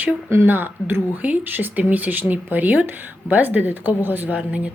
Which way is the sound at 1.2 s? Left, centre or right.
Right.